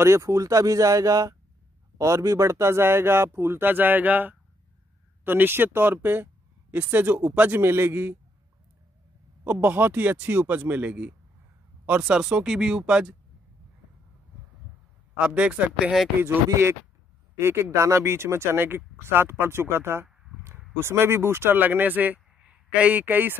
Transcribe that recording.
और ये फूलता भी जाएगा और भी बढ़ता जाएगा, फूलता जाएगा, तो निश्चित तौर पे इससे जो उपज मिलेगी वो बहुत ही अच्छी उपज मिलेगी। और सरसों की भी उपज आप देख सकते हैं कि जो भी एक एक दाना बीच में चने के साथ पड़ चुका था, उसमें भी बूस्टर लगने से कई कई।